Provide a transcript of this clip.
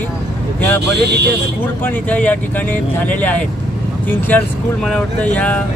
या बरेच इथे स्कूल पण इथे या ठिकाणी झालेले आहेत. 3-4 स्कूल मला वाटतं या.